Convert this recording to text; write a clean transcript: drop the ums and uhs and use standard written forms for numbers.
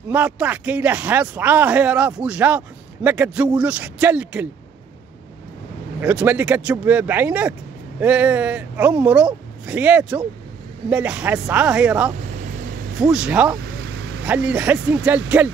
ما طاح كيلحس عاهره في وجهها ما كتزولوش حتى الكلب. عثمان اللي كتشوف بعينك عمره في حياته ما لحس عاهره في وجهها بحال اللي لحس انت الكلب.